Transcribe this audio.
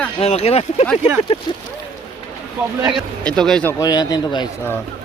Ay, makina. Makina. Ito guys, oh, kunin natin to guys. Oh.